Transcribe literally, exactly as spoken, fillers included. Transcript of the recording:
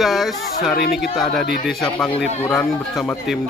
Guys, hari ini kita ada di Desa Penglipuran bersama tim.